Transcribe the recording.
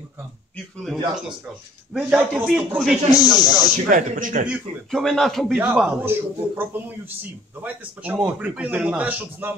Півхвилини, можна скажу. Ви дайте відповідь мені, Почекайте, почекайте. Півхвилини. що ви нас Я обізвали. прошу, пропоную всім. Давайте спочатку Помощник губернатора. припинимо те, щоб з нами.